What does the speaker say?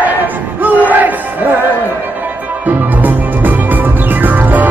Wasteland.